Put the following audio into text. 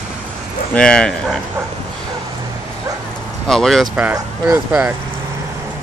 Yeah. Oh, look at this pack. Look at this pack.